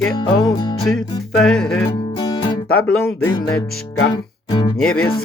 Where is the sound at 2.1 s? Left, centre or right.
Centre.